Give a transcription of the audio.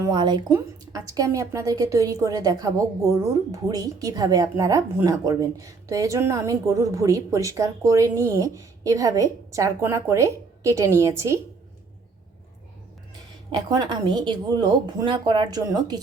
আলাইকুম। আজকে আমি আপনাদেরকে তৈরি করে দেখাবো গরুর ভুঁড়ি কিভাবে আপনারা ভুনা করবেন। তো এজন্য আমি গরুর ভুঁড়ি পরিষ্কার করে নিয়ে এভাবে চারকোনা করে কেটে নিয়েছি। এখন আমি এগুলো ভুনা করার জন্য কিছু